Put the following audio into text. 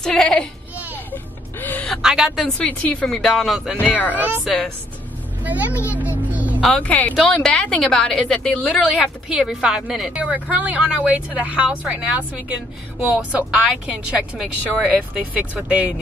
Today. Yeah. I got them sweet tea from McDonald's and they are obsessed. But let me get the tea. Okay, the only bad thing about it is that they literally have to pee every 5 minutes. We're currently on our way to the house right now so I can check to make sure if they fix what they